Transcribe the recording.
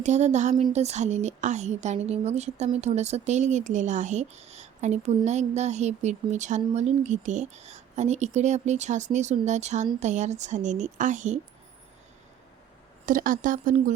इथे आता 10 मिनटं झालेली आहेत आणि तुम्ही बघू शकता मी थोडंसं तेल घेतलेलं आहे आणि पुन्हा एकदा हे पीठ मी छान मळून घेते आणि इकडे आपली छासणीसुद्धा छान तयार झालेली आहे. तर आता आपण.